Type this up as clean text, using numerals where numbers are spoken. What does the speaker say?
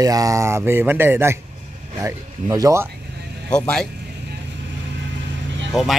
Về vấn đề đây. Đấy, nồi gió, hộp máy. Hộp máy.